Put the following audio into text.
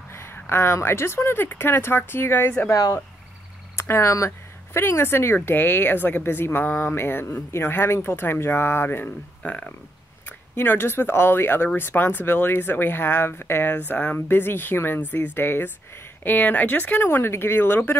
I just wanted to kind of talk to you guys about fitting this into your day as like a busy mom and, you know, having full-time job and, you know, just with all the other responsibilities that we have as busy humans these days. And I just kind of wanted to give you a little bit